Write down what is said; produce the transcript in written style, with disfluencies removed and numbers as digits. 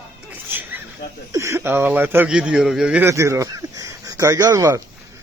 Ha vallahi tam gidiyorum, yemin ediyorum. Kaygan var.